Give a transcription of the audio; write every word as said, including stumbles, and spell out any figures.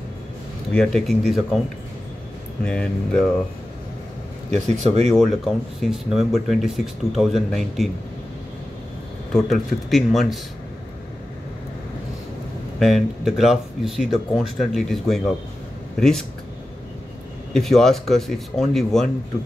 We are taking this account, and, uh, yes, it's a very old account since November twenty-sixth, two thousand nineteen, total fifteen months. And the graph, you see the constantly it is going up. Risk, if you ask us, it's only one to